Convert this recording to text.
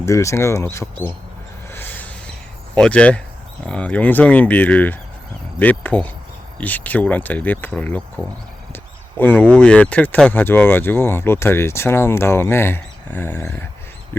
늘 생각은 없었고, 어제 용성인비를 4포 20kg짜리 4포를 넣고 오늘 오후에 트랙터 가져와 가지고 로타리 쳐놓은 다음에.